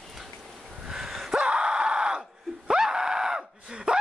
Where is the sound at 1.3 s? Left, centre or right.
Right.